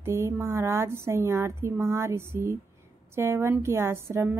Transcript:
महाराज संयार्थी महर्षि च्यवन के आश्रम।